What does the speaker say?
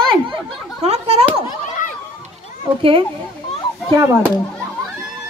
हाथ करो। ओके, क्या बात है।